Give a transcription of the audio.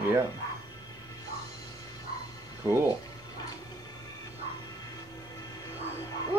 Yeah. Cool.